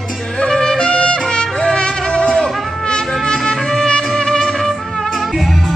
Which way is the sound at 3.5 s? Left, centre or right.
Left.